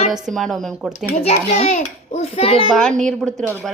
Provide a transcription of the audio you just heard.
ದೋಸೆ ಮಾಡಿ ಒಮ್ಮೊಮ್ಮೆ ಕೊಡ್ತೀನಿ ರೀ ನಾನು. ಭಾಳ ನೀರು ಬಿಡ್ತೀರಿ ಅವ್ರು.